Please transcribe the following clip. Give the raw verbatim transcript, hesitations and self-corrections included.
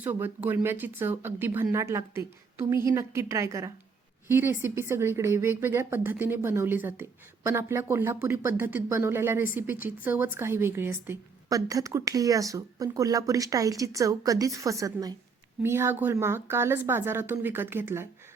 सोबत घोलम्याची चव अगदी भन्नाट लागते. तुम्हीही नक्की ट्राय करा. ही रेसिपी सगळीकडे वेगवेगळ्या पद्धतीने बनवली जाते, पण आपल्या कोल्हापुरी पद्धतीत बनवलेल्या रेसिपीची चवच काही वेगळी असते. पद्धत कुठलीही असो, पण कोल्हापुरी स्टाईलची चव कधीच फसत नाही. मी हा घोलमा कालच बाजारातून विकत घेतलाय.